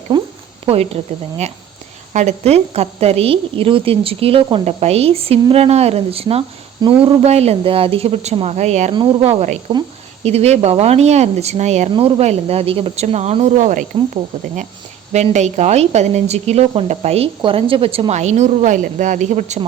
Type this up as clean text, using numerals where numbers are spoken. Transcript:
போயிட்டுருக்குதுங்க. அடுத்து கத்தரி 25 கிலோ கொண்ட பை சிம்ரனாக இருந்துச்சுன்னா 100 ரூபாயிலேருந்து அதிகபட்சமாக 200 ரூபா வரைக்கும். இதுவே பவானியாக இருந்துச்சுன்னா 200 ரூபாயிலேருந்து அதிகபட்சம் 400 ரூபா வரைக்கும் போகுதுங்க. வெண்டைக்காய் 15 கிலோ கொண்ட பை குறைஞ்சபட்சம் 500 ரூபாயிலேருந்து அதிகபட்சமாக.